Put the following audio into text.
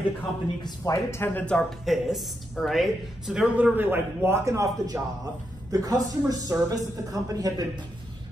The company, because flight attendants are pissed, right? So they're literally like walking off the job. The customer service at the company had been.